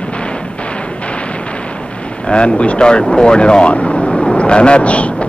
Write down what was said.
And we started pouring it on. And that's